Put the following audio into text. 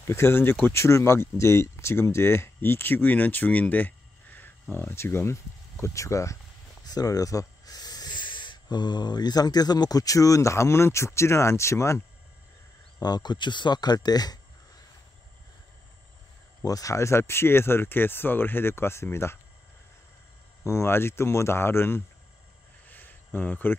이렇게 해서 이제 고추를 막 이제 지금 이제 익히고 있는 중인데, 지금 고추가 쓰러져서 이 상태에서 뭐 고추 나무는 죽지는 않지만 고추 수확할 때 뭐 살살 피해서 이렇게 수확을 해야 될 것 같습니다. 아직도 뭐 날은 그렇게.